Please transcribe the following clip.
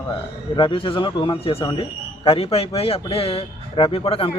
రబీ సీజన్లో 2 మంత్స్ చేసామండి. ఖరీఫ్ అయిపోయి అప్పుడే రబీ కూడా కంప్లీట్.